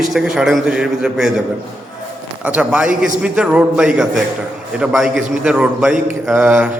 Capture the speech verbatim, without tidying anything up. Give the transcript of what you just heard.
থেকে সাড়ে উনত্রিশের ভিতরে পেয়ে যাবেন। আচ্ছা, বাইক স্মিথের রোড বাইক আছে একটা। এটা বাইক স্মিথের রোড বাইক।